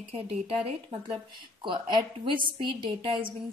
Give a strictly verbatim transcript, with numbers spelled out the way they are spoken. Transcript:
है data rate, मतलब at which speed data is being.